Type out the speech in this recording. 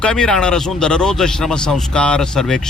मुक्कामी राहणार असून दररोज श्रमसंस्कार सर्वेक्षण.